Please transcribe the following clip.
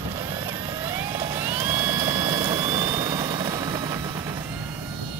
(no speech)